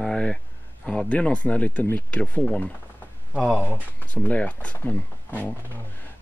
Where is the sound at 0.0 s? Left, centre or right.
Centre.